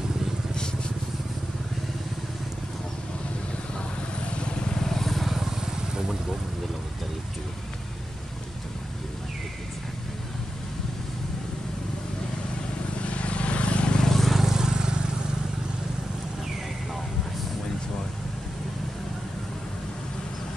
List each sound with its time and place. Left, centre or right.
4.4 s vehicle: left
4.7 s vehicle: centre
13.0 s vehicle: left
14.0 s vehicle: centre
14.4 s vehicle: centre